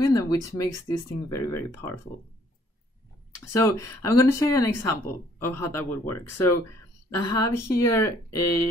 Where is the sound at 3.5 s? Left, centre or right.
Centre.